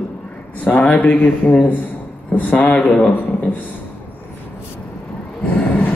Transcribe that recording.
סיי בגופניות און סיי ברוחניות.